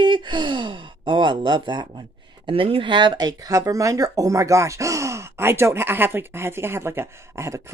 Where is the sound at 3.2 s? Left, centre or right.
Right.